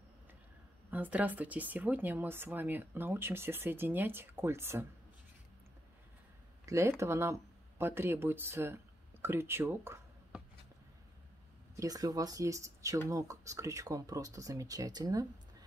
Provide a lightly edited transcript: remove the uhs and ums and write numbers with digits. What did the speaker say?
Здравствуйте! Сегодня мы с вами научимся соединять кольца. Для этого нам потребуется крючок. Если у вас есть челнок с крючком, просто замечательно.